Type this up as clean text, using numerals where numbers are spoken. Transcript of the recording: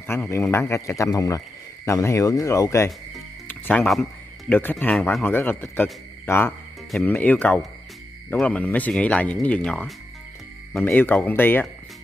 Tháng đầu tiên mình bán cả trăm thùng rồi là mình thấy hiệu ứng rất là ok, sản phẩm được khách hàng phản hồi rất là tích cực. Đó thì mình mới yêu cầu, đúng là mình mới suy nghĩ lại những cái vườn nhỏ, mình mới yêu cầu công ty á.